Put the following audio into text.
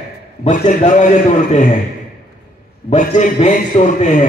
बच्चे दरवाजे तोड़ते हैं, बच्चे बेंच तोड़ते हैं।